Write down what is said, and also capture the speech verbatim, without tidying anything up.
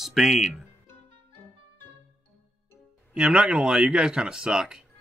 Spain. Yeah, I'm not gonna lie, you guys kinda suck.